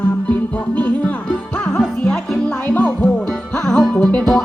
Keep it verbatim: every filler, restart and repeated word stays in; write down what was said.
เป็นเพราะมีเหือผ้าเฮาเสียกินหลายเมาโพดผ้าเฮาโกรธเป็นเพราะ